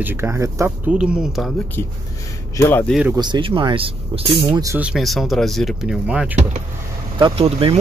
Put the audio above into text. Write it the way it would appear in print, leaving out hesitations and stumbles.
De carga, tá tudo montado aqui. Geladeira, eu gostei demais, gostei muito. Suspensão traseira pneumática, tá tudo bem.